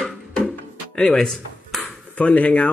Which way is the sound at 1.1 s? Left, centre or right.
Centre.